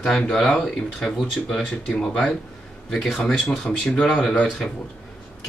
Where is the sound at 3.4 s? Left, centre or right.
Left.